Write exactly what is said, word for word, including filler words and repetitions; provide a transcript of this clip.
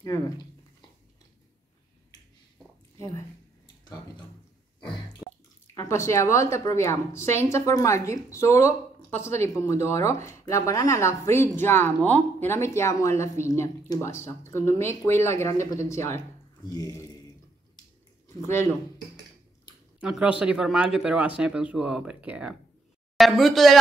E vabbè. E vabbè. Capita. La prossima volta proviamo senza formaggi, solo passata di pomodoro. La banana la friggiamo e la mettiamo alla fine. E basta. Secondo me quella ha grande potenziale. Yeah. Quello. La crosta di formaggio però ha sempre un suo perché. È brutto della.